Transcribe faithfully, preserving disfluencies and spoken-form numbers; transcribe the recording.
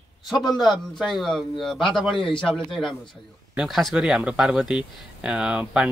सबभन्दा चाहिँ वातावरणीय हिसाबले चाहिँ राम्रो छ यो। खास गरी हाम्रो पार्वती।